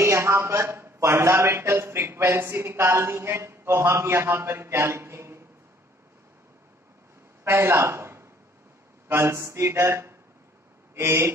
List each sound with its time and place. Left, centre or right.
0.0 s a man's voice: right
7.4 s a man's voice: right